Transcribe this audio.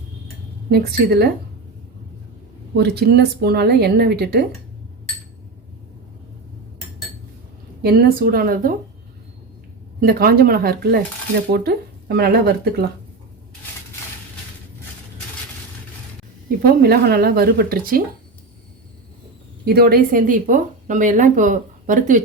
Next இதில் ஒரு சின்ன ஸ்பூனால் எண்ணெய் விட்டுட்டு, எண்ணெய் சூடானதும் இந்த காஞ்ச மிளகா இருக்குல்ல, இதை போட்டு நம்ம நல்லா வறுத்துக்கலாம். இப்போது மிளகாய் நல்லா வறுபட்டுருச்சு. இதோடய சேர்ந்து இப்போது நம்ம எல்லாம் இப்போது வறுத்து.